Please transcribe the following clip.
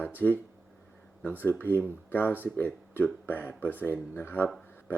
ชิก หนังสือพิมพ์ 91.8%นะครับ